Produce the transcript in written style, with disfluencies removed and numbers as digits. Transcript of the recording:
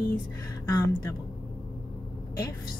Double Fs.